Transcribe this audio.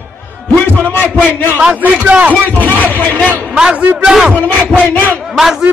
Who is on the mic right now? Maxi Blanc. Who is on the mic right now? Maxi Blanc. Who is on the mic right now? Maxi.